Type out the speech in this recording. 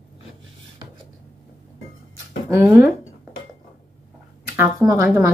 Aku makan cuma